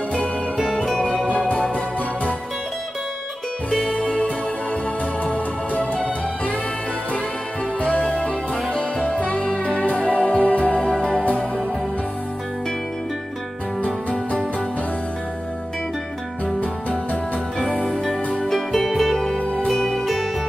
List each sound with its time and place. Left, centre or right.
1.3 s music: left
3.7 s music: centre
5.2 s music: left
9.0 s music: left
10.9 s music: left
11.2 s music: left
17.6 s music: centre
19.3 s music: left
19.7 s music: centre